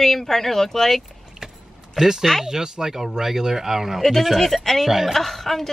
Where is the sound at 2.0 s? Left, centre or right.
Centre.